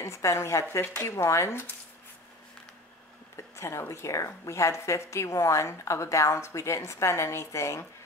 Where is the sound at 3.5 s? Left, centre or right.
Left.